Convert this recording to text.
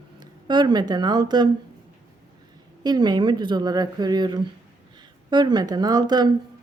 Örmeden aldım. İlmeğimi düz olarak örüyorum. Örmeden aldım.